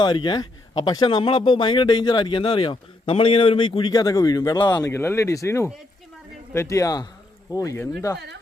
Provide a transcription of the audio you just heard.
ആയിരിക്കേ. പക്ഷെ നമ്മളപ്പോൾ ഭയങ്കര ഡേഞ്ചർ ആയിരിക്കും. എന്താ അറിയോ, നമ്മളിങ്ങനെ വരുമ്പോൾ ഈ കുഴിക്കകത്തൊക്കെ വീഴും വെള്ളമാണെങ്കിൽ, അല്ലേ ഡി ശ്രീനു? തെറ്റിയാ. ഓ എന്താ.